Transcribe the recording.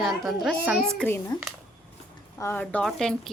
ಅಂತಂದ್ರೆ sunscreen, dot and key.